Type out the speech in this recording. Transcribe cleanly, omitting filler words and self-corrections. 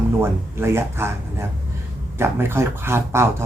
ำนวณระยะทางนะครับ จะไม่ค่อยพลาดเป้าเท่า